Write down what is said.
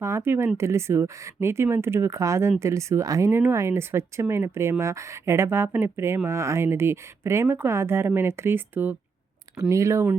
పాపివని తెలుసు, నీతిమంతుడివి కాదని తెలుసు. అయినను ఆయన స్వచ్ఛమైన ప్రేమ, ఎడబాపని ప్రేమ ఆయనది. ప్రేమకు ఆధారమైన క్రీస్తు నీలో.